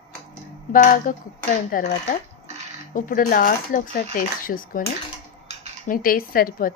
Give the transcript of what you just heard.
బాగా కుక్ అయిన తర్వాత ఇప్పుడు లాస్ట్లో ఒకసారి టేస్ట్ చూసుకొని మీకు టేస్ట్ సరిపోతే.